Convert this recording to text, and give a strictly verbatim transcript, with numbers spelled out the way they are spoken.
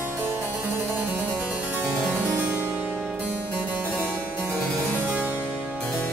(no speech)